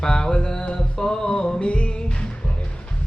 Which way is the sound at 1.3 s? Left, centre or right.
Left.